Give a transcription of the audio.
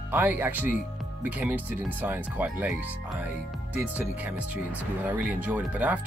I actually became interested in science quite late. I did study chemistry in school and I really enjoyed it, but after